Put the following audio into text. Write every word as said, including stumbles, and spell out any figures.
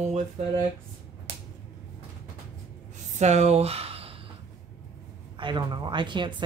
With FedEx. So, I don't know. I can't say.